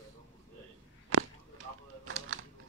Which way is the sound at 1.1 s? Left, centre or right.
Right.